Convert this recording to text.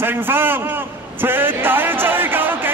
情況，徹底追究。